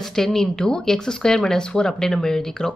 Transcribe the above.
10 into x square minus 4 அப்படியே நம்ம எழுதிக்கிறோம்.